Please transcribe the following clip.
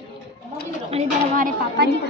और इधर हमारे पापा जी।